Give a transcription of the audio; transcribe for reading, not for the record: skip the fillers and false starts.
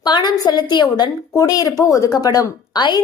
பணம் செலுத்தியவுடன் குடியிருப்பு ஒதுக்கப்படும்.